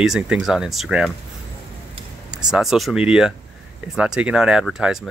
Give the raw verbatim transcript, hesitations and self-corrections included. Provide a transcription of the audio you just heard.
Amazing things on Instagram. It's not social media. It's not taking on advertisements.